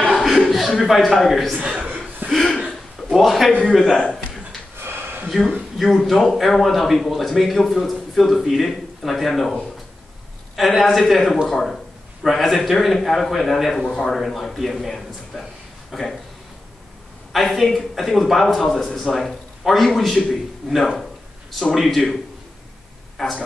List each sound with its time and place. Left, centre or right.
0.1 s chuckle: centre
2.3 s a sound: centre
3.6 s a man's voice: centre
4.7 s a sound: right
6.0 s a man's voice: centre
17.3 s a man's voice: centre